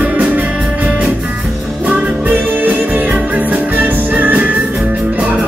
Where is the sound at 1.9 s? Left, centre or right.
Right.